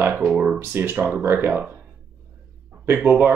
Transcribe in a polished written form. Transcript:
Or see a stronger breakout. Big bull bar.